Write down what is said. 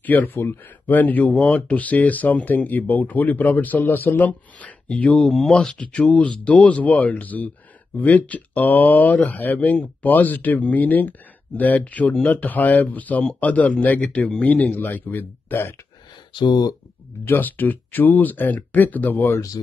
careful when you want to say something about Holy Prophet Sallallahu Alaihi Wasallam. You must choose those words which are having positive meaning, that should not have some other negative meaning like with that. So just to choose and pick the words.